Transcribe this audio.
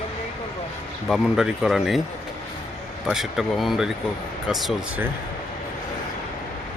Boundary করা নেই, পাশেরটা বাউন্ডারি কাজ চলছে।